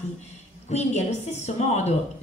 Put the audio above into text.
Quindi allo stesso modo.